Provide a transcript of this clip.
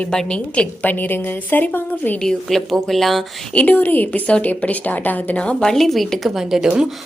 பட்டனையும் கிளிக் பண்ணிடுங்க. சரி வாங்க வீடியோக்குள்ளே போகலாம். இன்னொரு எபிசோட் எப்படி ஸ்டார்ட் ஆகுதுன்னா, வள்ளி வீட்டுக்கு வந்ததும்.